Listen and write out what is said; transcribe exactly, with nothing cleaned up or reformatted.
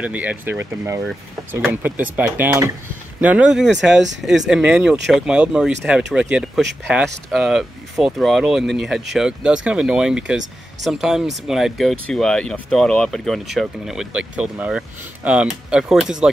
On the edge there with the mower. So we're gonna put this back down. Now another thing this has is a manual choke. My old mower used to have it to where like you had to push past uh, full throttle and then you had choke. That was kind of annoying because sometimes when I'd go to uh, you know throttle up, I'd go into choke and then it would like kill the mower. Um, of course, it's like